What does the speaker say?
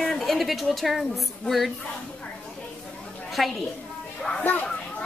And individual turns. Word. Heidi. Bye.